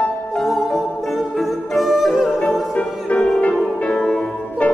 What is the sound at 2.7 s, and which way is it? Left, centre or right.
Music, left.